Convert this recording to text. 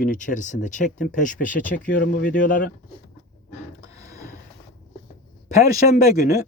Gün içerisinde çektim. Peş peşe çekiyorum bu videoları. Perşembe günü.